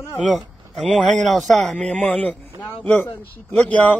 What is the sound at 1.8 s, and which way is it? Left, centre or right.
Speech, centre.